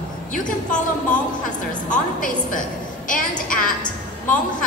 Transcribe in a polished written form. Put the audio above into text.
You can follow Hmong Hustlers on Facebook and at Hmong.